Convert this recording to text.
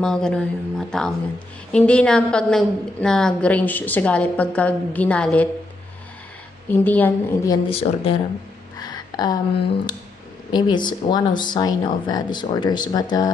Mga ganun yung mga taong yun. Hindi na pag nag-range sa galit, pagka ginalit, hindi yan disorder. Maybe it's one of sign of disorders, but